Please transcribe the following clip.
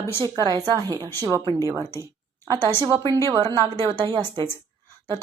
अभिषेक करायचा आहे शिवपिंडीवरती. आता शिवपिंडीवर नागदेवताही असतेच. तर.